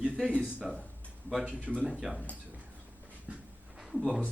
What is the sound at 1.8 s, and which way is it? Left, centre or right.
Speech, centre.